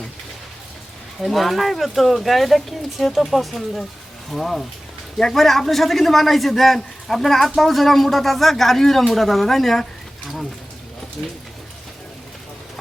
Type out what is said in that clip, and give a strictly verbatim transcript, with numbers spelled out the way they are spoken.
মানাইবে তো, গাড়িটা কিনছে তো পছন্দ। হ্যাঁ, একবারে আপনার সাথে কিন্তু মানাইছে। দেন আপনার হাত পাও যেরকম মোটা তাজা, গাড়িও এরকম মোটা তাজা, তাই না?